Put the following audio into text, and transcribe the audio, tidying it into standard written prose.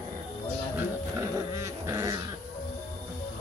Ngồi ra chứ.